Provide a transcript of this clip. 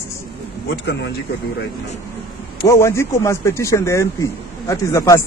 What can Wanjiku do right now? Well, Wanjiku must petition the MP. That is the first.